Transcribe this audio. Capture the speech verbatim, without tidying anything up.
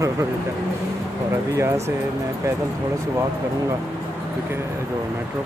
और अभी यहाँ से मैं पैदल थोड़ा सा वॉक करूँगा, क्योंकि जो मेट्रो।